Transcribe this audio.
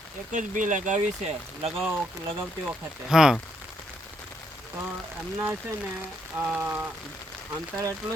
એક જ બી લગાવી છે લગાવતી વખતે. તો એમના છે ને અંતર એટલું.